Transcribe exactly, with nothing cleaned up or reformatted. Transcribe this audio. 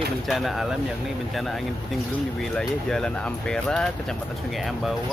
Bencana alam yakni bencana angin puting beliung di wilayah Jalan Ampera, Kecamatan Sungai Ambawang.